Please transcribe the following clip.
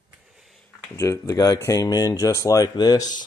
The guy came in just like this.